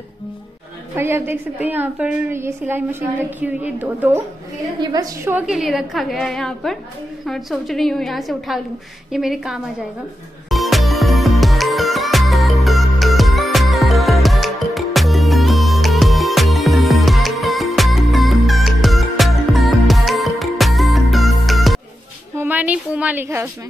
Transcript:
और ये आप देख सकते हैं यहाँ पर ये सिलाई मशीन रखी हुई है, दो दो, ये बस शो के लिए रखा गया है यहाँ पर। और सोच रही हूँ यहाँ से उठा लूँ, ये मेरे काम आ जाएगा। हुमा नहीं पूमा लिखा है उसमें।